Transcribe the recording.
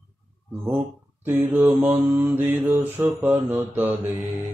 মুক্তির মন্দির সোপান তলে।